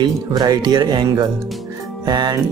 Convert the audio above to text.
Write here angle, and